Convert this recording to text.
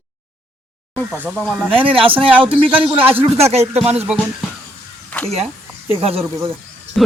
तुम्ही फसवता मला. नाही नाही नाही, असं नाही. अहो, तुम्ही का नाही कोणी आज लुटता का एक तर माणूस बघून? हे घ्या 1000 रुपये बघा.